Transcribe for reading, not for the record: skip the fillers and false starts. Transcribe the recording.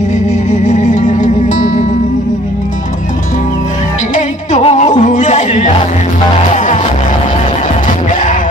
En toda el alma.